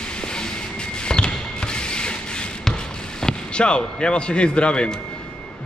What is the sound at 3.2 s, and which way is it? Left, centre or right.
A man's voice, left.